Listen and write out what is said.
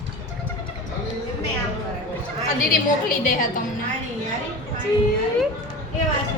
આ દીદી મોકલી દે હે તમને. એવા.